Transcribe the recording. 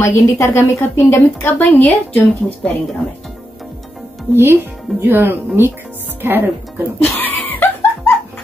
እንዴት አድርጋ ሜካፕ እንደምትቀባኝ ይህ ጆሚክ Inspiring ነው። ይህ ጆሚክ scrub ነው።